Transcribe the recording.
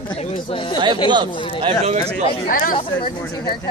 It was, I have gloves. I have Nomex gloves. I don't emergency haircut.